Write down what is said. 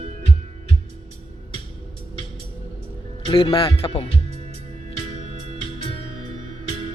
ลื่นมากครับผม